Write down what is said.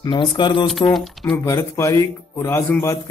नमस्कार दोस्तों, मैं भरत पारीक और आज हम बात।